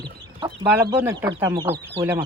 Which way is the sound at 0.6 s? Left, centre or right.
Centre.